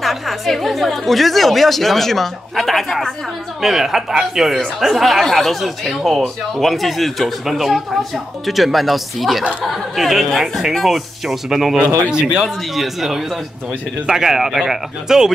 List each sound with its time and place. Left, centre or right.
0.0 s speech: centre
3.6 s speech: centre
11.8 s speech: left
12.1 s speech: centre
12.7 s speech: centre